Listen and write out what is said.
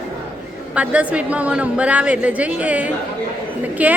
5-10 મિનિટમાં અમારો નંબર આવે એટલે જઈએ. કે.